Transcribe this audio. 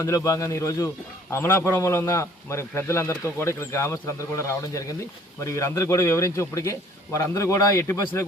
అందులో భాగంగా ఈరోజు అమలాపురంలో ఉన్న మరి పెద్దలందరితో కూడా ఇక్కడ గ్రామస్తులందరూ కూడా రావడం జరిగింది. మరి వీరందరూ కూడా వివరించి ఇప్పటికే వారందరూ కూడా ఎట్టి బస్సులో.